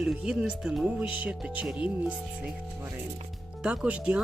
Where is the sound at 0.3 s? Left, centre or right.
Centre.